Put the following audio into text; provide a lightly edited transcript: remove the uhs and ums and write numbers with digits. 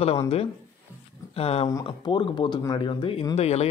வந்து போருக்கு போகிறதுக்கு முன்னாடி வந்து இந்த இலையை.